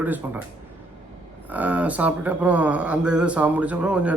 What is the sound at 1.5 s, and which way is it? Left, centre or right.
A man's voice, centre.